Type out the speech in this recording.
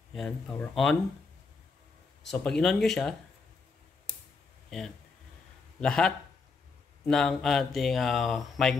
Yan, power on. So pag in-on nyo siya, yan. Lahat ng ating mic.